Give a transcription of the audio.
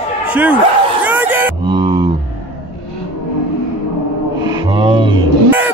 Shoot! Yeah, get it!